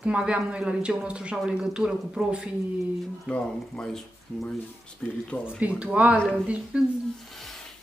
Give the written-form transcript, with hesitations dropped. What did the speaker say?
Cum aveam noi la liceul nostru așa o legătură cu profii. Da, mai spirituală. Spirituală, deci.